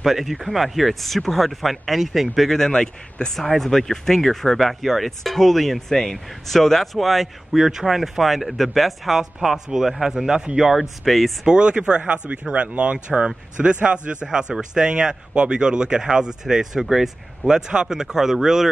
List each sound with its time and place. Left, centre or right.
0.0 s speech: centre
2.5 s speech: centre
3.3 s speech: centre
10.8 s speech: centre
11.4 s speech: right
14.5 s speech: centre